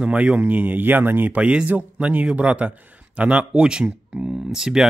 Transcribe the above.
Мое мнение, я на ней поездил, на Ниве брата. Она очень себя